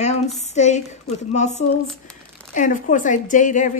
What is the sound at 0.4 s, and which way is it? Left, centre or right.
A woman's voice, left.